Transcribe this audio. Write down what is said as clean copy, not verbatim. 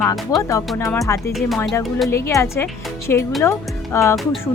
মাখবো তখন আমার হাতে যে ময়দাগুলো লেগে আছে সেগুলো খুব।